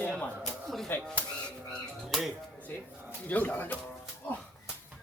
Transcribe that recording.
Boleh. Boleh. Dia udah lanjut.